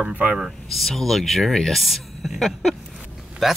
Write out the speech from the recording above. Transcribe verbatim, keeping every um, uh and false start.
Carbon fiber. So luxurious. Yeah. That's